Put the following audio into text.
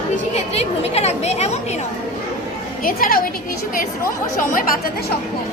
কৃষিক্ষেত্রেই ভূমিকা রাখবে এমনটি নয়। এছাড়াও এটি কৃষকের শ্রম ও সময় বাঁচাতে সক্ষম।